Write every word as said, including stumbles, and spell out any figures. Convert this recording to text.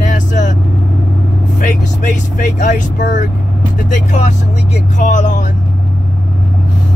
NASA fake space fake iceberg that they constantly get caught on.